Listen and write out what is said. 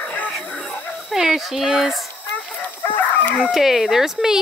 There she is. Okay, there's me.